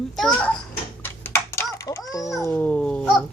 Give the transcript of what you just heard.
Two. Oh.